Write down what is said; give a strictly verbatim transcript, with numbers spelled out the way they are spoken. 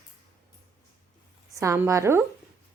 Sambar.